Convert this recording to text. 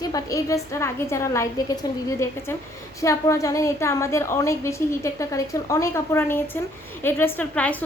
But এই ড্রেসটার আগে যারা লাইভ দেখেছেন, ভিডিও দেখেছেন, সে আপুরা জানেন এটা আমাদের অনেক বেশি হিট একটা কালেকশন, অনেক আপুরা নিয়েছেন। এই ড্রেসটার প্রাইস।